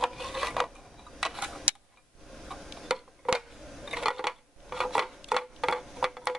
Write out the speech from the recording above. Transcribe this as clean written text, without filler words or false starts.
(no speech)